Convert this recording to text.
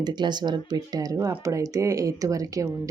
10th class వరకు పెట్టారు. అప్పుడైతే 8th వరకే ఉండే.